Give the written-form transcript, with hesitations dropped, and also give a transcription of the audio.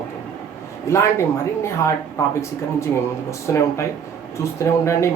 అవుతుంది. ఇలాంటి మరిన్ని హాట్ టాపిక్స్ ఇక్కడ నుంచి మేము ముందుకు వస్తూనే ఉంటాయి. చూస్తూనే ఉండండి.